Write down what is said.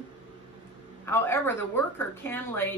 However, the worker can lay